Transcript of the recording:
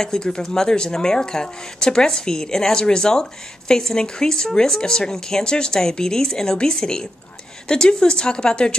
Likely group of mothers in America to breastfeed and as a result face an increased risk of certain cancers, diabetes, and obesity. The Dufus talk about their